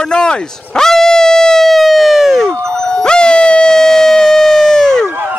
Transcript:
Noise!